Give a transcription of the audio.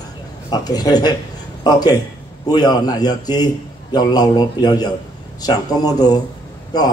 Ok, kuv yog nam yog txiv, yog laus los yog yawm, xaam koob hmoov rau koj.